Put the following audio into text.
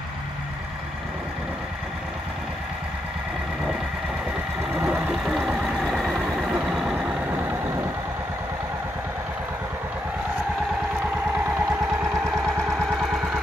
(no speech)